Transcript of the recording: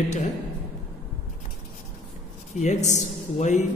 X, Y.